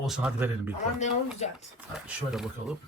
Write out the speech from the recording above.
Olsun, hadi verelim bir puan. Ama Neon güzel. Ha, şöyle bakalım.